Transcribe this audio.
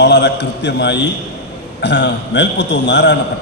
വളരെ കൃത്യമായി മേൽപ്പത്തൂർ നാരായണ.